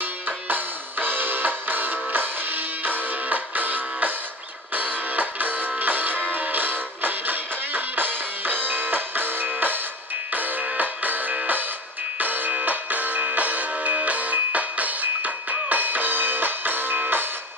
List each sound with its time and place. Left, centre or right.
0.5 s music: right